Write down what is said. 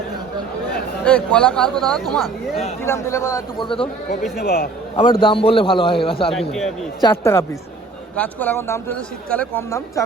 এই কলা কার গো দাদা তোমার? কি দাম দিলে দাদা একটু বলবে তো? আবার দাম বললে ভালো হয়, বাস আর কিছু না। 4 টাকা পিস। কাঁচকলা এখন দাম চলছে শীতকালে কম দাম।